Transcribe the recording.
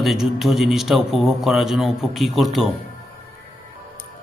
যুদ্ধ জিনিসটা উপভোগ করার জন্য অপু কী করতো?